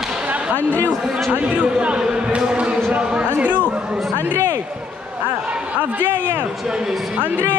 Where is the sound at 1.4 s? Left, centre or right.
Right.